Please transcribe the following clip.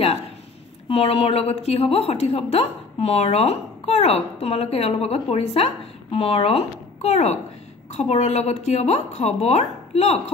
মৰমৰ লগত কি হ'ব সঠিক শব্দ? মৰম কৰক। তোমালোকে অলপ আগত পঢ়িছা, মৰম কৰক। খবৰৰ লগত কি হ'ব? খবৰ লওক।